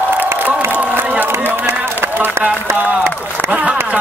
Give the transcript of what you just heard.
ต้องบอกได้อย่างเดียวนะฮะตระการตาประทับใจ